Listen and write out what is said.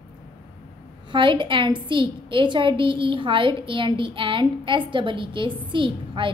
Hide and seek, HIDE hide, AND and, SEEK seek. Hide.